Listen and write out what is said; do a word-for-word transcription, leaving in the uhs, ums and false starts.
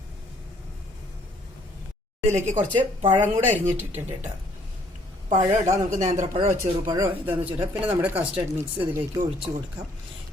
ഇതിലേക്ക് കുറച്ച് പഴം കൂടെ അരിഞ്ഞിട്ടിട്ടുണ്ട് കേട്ടോ. പഴം ഇടാം നമുക്ക്, നേന്ത്രപ്പഴമോ ചെറുപഴമോ ഏതാണെന്ന് വെച്ചിട്ട്. പിന്നെ നമ്മുടെ കസ്റ്റർഡ് മിക്സ് ഇതിലേക്ക് ഒഴിച്ചു കൊടുക്കാം.